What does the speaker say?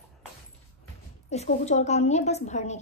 इसको कुछ और काम नहीं है, बस भरने।